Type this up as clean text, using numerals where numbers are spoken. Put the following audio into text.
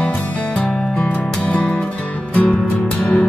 (no speech)